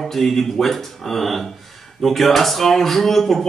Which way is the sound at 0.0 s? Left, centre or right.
Centre.